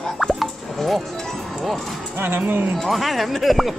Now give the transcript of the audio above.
โอ้โหโอ้โห 5 แถม 1 อ๋อ5 แถม 1